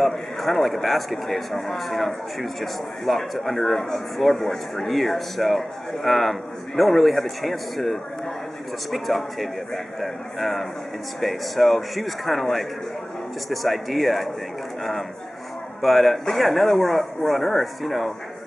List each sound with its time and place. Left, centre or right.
0.0 s a man's voice: centre